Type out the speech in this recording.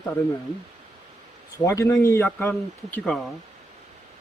따르면 소화기능이 약한 토끼가